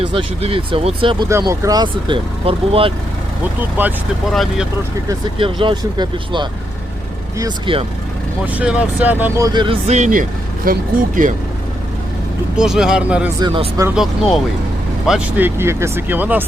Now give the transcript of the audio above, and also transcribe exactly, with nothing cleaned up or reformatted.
Значить, дивіться, оце будемо красити, фарбувати. Отут, бачите, по рамі є трошки косяки, ржавчинка пішла. Диски. Машина вся на новій резині, ханкуки. Тут теж гарна резина, спередок новий. Бачите, які є косяки. Вона.